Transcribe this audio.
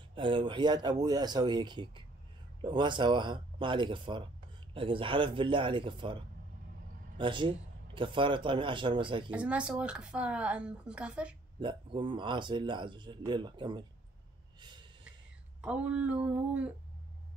لكن وحياة أبوي أسوي هيك هيك، لو ما سواها ما عليه كفارة، لكن إذا حلف بالله عليه كفارة. ماشي؟ كفارة طعام 10 مساكين. إذا ما سوى الكفارة أم يكون كافر؟ لا، يكون عاصي الله عز وجل. يلا كمل. قوله.